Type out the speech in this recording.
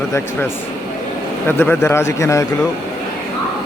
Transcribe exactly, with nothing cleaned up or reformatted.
Express. పెద్ద పెద్ద రాజకీయ నాయకులు.